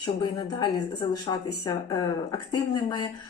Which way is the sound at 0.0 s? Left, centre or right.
Centre.